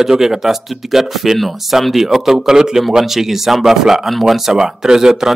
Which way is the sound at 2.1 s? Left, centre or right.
Centre.